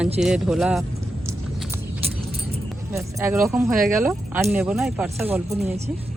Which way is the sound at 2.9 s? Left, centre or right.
Centre.